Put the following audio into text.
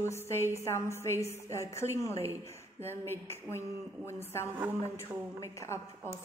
See some face cleanly, then make when some woman to make up or.